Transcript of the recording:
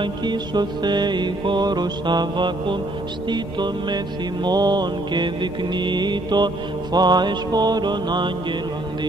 Σωθέη χώρος Αββακούμ, στήτω με θυμών και δεικνύτω, φαες χώρον άγγελον.